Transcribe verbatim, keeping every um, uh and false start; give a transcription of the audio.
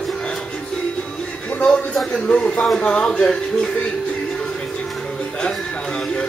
Pounds. Well, no, it means I can move a five hundred pound object two feet. Which means you can move a thousand pound object.